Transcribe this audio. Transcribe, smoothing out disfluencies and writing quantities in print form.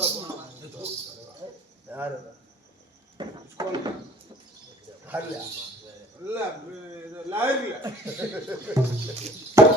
யாரு? ஸ்கூல். வரல. இல்ல, இது லாரில.